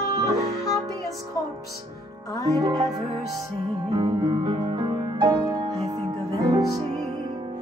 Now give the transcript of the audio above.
The happiest corpse I'd ever seen. I think of Elsie.